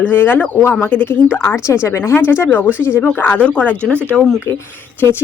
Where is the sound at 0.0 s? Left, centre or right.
Left.